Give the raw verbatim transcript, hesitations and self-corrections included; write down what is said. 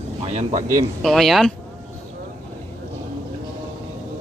Lumayan Pak Kim. Lumayan.